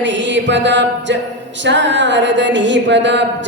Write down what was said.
నీ పదాబ్జ శారద నీ పదాబ్జ.